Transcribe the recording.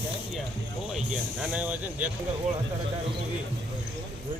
ગયા, ખોવાઈ ગયા. નાના એવા છે ને, 16, 17, 18, 19, 20.